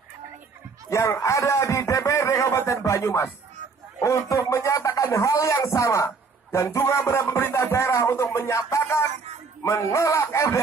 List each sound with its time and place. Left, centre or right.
0.8 s speech: left
8.8 s a sound: left
9.6 s speech: left